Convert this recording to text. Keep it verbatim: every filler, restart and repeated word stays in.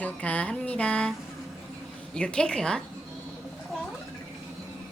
축하합니다. 이거 케이크야?